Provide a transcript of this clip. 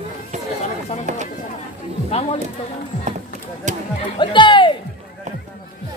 Ke sana, ke sana, ke sana. Kamu. Henti.